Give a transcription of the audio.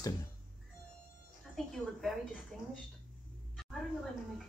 I think you look very distinguished. Why don't you let me make